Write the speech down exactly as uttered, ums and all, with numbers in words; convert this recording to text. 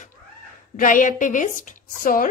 dry active yeast, salt.